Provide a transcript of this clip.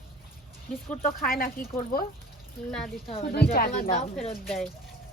Biscuit তো খায় না, কি করব? না দিতে হবে না, শুধুই চা যতবার দাও দিলাম। ফেরত দেয়।